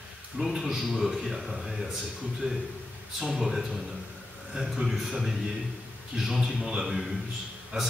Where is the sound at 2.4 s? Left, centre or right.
Right.